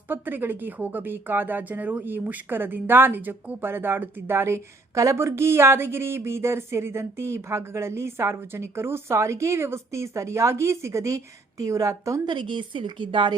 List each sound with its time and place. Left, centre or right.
0.1 s speech: right
12.2 s speech: right